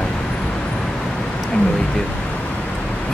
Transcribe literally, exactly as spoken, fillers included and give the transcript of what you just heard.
I really do.